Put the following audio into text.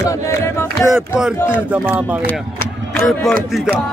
Che partita, mamma mia! Che partita!